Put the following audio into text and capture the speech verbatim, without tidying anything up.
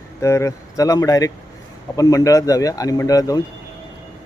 तर चला मग डायरेक्ट आपण मंडळात जाऊया आणि मंडळात जाऊन.